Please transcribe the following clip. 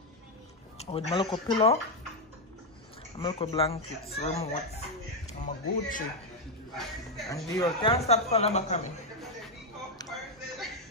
With my little pillow, my little blankets, remotes, and my Gucci. And Dior can't stop falling back on me.